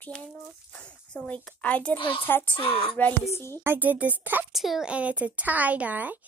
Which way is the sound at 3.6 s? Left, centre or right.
Right.